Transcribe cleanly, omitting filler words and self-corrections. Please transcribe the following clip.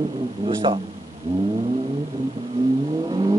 どうした？